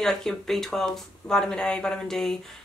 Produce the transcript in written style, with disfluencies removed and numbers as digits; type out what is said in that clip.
Like your B12, vitamin A, vitamin D.